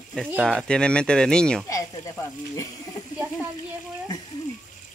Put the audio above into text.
Tiene mente de niño. Este es de familia. Ya está viejo, ¿eh?